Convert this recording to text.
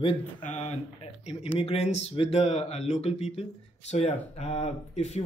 With immigrants, with the local people. So yeah, if you